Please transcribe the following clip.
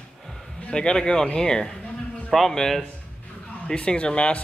They gotta go in here. Problem is, these things are massive.